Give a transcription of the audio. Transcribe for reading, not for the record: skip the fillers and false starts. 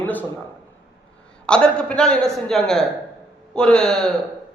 சொன்னாங்க. அதற்கு பின்னால் என்ன செஞ்சாங்க, ஒரு